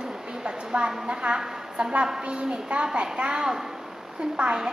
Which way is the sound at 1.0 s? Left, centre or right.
Right.